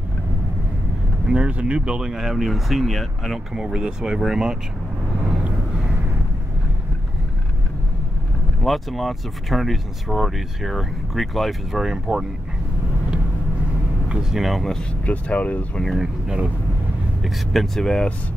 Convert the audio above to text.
And there's a new building I haven't even seen yet. I don't come over this way very much. Lots and lots of fraternities and sororities here. Greek life is very important because, you know, that's just how it is when you're at an expensive ass.